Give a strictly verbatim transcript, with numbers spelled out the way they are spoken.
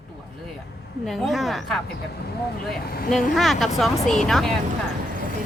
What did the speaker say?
ตัวเลยอ่ะ หนึ่งห้า งงอะค่ะเป็นแบบงงเลยอ่ะ หนึ่งห้ากับสองสี่เนาะ แม่นค่ะ